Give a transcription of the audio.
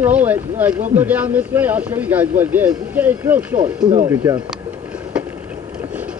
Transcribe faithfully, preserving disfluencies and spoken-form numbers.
Roll it. Like, we'll go down this way. I'll show you guys what it is. It's, it's real short. So. Good job.